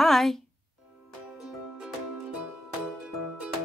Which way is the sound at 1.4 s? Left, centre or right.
Right.